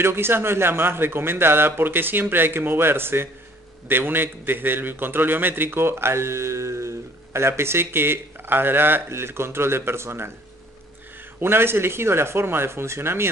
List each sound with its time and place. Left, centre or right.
0.0 s a man's voice: right
11.3 s a man's voice: right